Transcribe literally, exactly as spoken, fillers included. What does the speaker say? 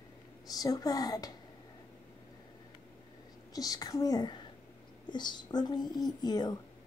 So bad. Just come here. Just let me eat you.